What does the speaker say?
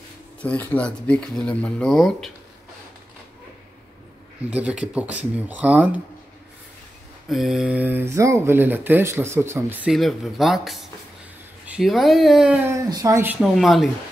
צריך להדביק ולמלות עם דבק אפוקסי מיוחד. זהו, וללטש, לעשות שם sealer ו wax, שיראה שיש נורמלי.